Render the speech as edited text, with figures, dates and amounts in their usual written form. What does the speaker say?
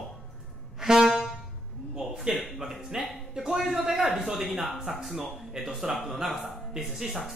こう吹けるわけですね。で、こういう状態が理想的なサックスの、ストラップの長さですし、サックス。